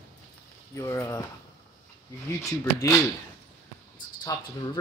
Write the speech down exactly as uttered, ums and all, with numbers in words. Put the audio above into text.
Your, uh, your YouTuber dude. Let's top to the river.